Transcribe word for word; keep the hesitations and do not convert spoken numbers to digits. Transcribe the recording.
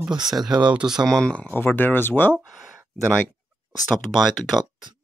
Said hello to someone over there as well. Then I stopped by to got.